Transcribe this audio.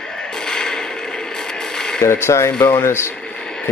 Got a time bonus.